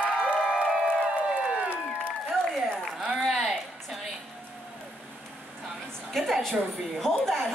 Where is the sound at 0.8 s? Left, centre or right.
Right.